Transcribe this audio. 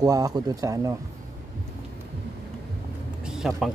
Kuha ako dun sa ano, sa pang.